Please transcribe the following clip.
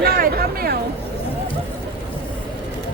หน่อยข้าวเหนียว